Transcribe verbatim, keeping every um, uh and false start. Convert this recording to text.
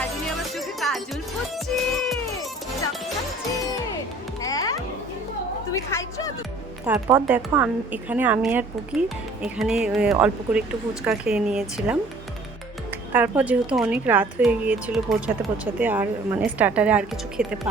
রাগিনী আবার চোখে কাজল পড়ছে, চকচকছে। হ্যাঁ, তুমি খাইছো? তারপর দেখো আমি এখানে আমি আর পুকি এখানে অল্প করে একটু ফুচকা খেয়ে নিয়েছিলাম। তারপর যেহেতু অনেক রাত হয়ে গিয়েছিল পৌঁছাতে পৌঁছাতে, আর মানে স্টার্টারে আর কিছু খেতে।